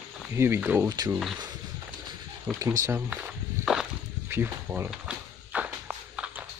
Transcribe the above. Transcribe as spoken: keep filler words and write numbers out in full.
Here we go to looking some people.